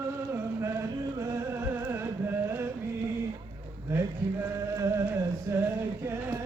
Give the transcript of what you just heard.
Merve'de mi beklesek?